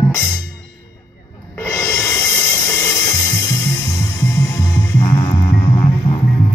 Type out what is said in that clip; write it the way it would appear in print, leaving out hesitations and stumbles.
(no speech)